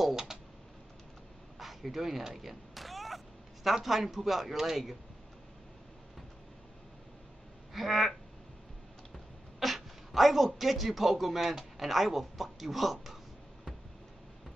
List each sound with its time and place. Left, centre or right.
0.0 s typing: centre
1.6 s a sound: centre
3.8 s speech: centre
7.7 s quack: centre
9.1 s a sound: centre
11.7 s speech: centre